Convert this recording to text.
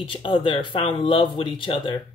Each other, found love with each other.